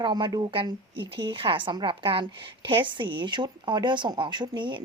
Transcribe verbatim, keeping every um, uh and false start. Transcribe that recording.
เรามาดูกันอีกทีค่ะสำหรับการ test สีชุดออเดอร์ส่งออกชุดนี้